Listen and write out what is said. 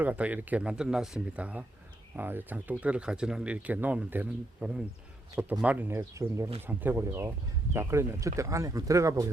갖다 이렇게 만들어 놨습니다. 장독대를 가지는 이렇게 놓으면 되는 이런 것도 마련해 준 이런 상태고요. 자, 그러면 주택 안에 한번 들어가 보겠습니다.